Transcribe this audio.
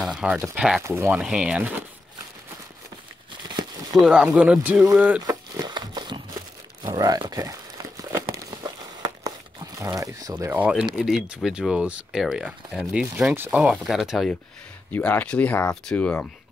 Kind of hard to pack with one hand, but I'm gonna do it. All right, okay. All right, so they're all in individual's area. And these drinks, oh, I forgot to tell you, you actually have to